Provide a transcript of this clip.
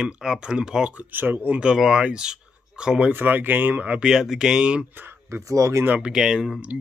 At Prenton Park, so under the lights. Can't wait for that game. I'll be at the game. I'll be vlogging. I'll be getting